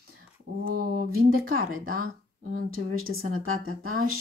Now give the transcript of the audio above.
O vindecare, da? În ce privește sănătatea ta.